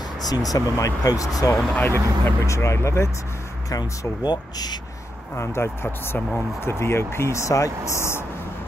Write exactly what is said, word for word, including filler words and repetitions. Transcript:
Seen some of my posts on I Live in Pembrokeshire, I Love It, Council Watch, and I've put some on the V O P sites.